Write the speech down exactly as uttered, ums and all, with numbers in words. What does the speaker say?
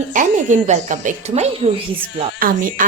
And again welcome back to my Ruhi's vlog. আমি।